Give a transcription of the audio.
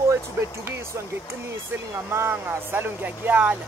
Abafowethu bedukiswa ngeqiniso elingamanga, zalo ngiyakuyala.